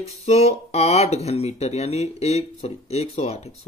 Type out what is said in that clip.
108 घन मीटर, यानी 108।